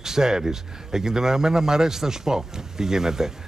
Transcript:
Ξέρεις. Εκείνη την ώρα εμένα μ' αρέσει, θα σου πω τι γίνεται.